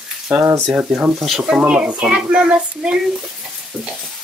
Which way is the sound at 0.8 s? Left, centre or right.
Right.